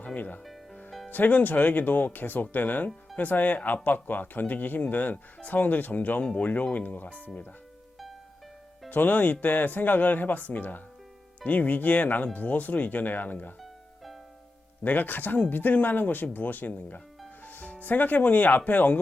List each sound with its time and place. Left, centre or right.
1.1 s speech: left
8.9 s speech: left
13.6 s music: centre
14.8 s speech: left
17.4 s music: left
17.8 s speech: left